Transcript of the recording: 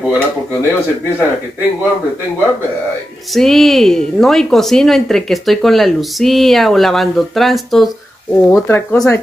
¿Verdad? Porque cuando ellos empiezan a que tengo hambre, tengo hambre. Ay. Sí, no, y cocino entre que estoy con la Lucía o lavando trastos o otra cosa.